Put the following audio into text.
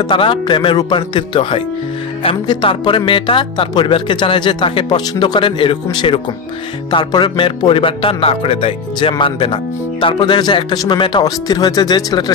তারা প্রেমে রূপান্তরিত হয়। এমনকি তারপরে মেয়েটা তার পরিবারকে জানায় যে তাকে পছন্দ করেন এরকম সেরকম। তারপরে মেয়ের পরিবারটা না করে দেয় যে মানবে না। তারপর দেখা যায় একটা সময় মেয়েটা অস্থির হয়েছে যে ছেলেটার।